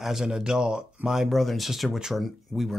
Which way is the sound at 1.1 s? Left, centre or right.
Centre.